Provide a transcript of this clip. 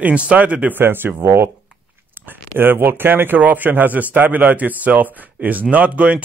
Inside the defensive wall, volcanic eruption has stabilized itself, is not going